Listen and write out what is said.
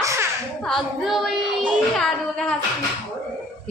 अगं बाई, आरू बघा हसते.